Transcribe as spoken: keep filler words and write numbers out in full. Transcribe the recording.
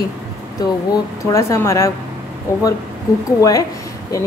तो वो थोड़ा सा हमारा ओवर कुक हुआ है, यानी।